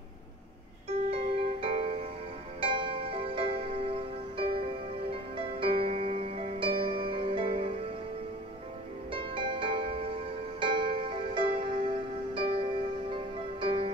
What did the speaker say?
(no speech)